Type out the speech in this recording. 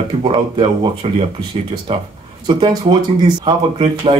People out there who actually appreciate your stuff. So thanks for watching this. Have a great night.